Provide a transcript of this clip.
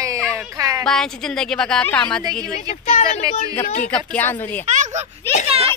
बायांची जिंदगी बघा कामात गेली. गपकी गपकी आणूली.